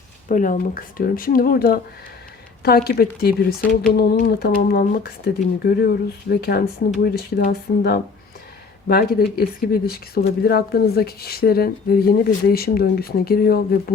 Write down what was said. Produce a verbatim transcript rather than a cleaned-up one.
Böyle almak istiyorum. Şimdi burada takip ettiği birisi olduğunu, onunla tamamlanmak istediğini görüyoruz ve kendisini bu ilişkide aslında belki de eski bir ilişkisi olabilir aklınızdaki kişilerin ve yeni bir değişim döngüsüne giriyor ve bu.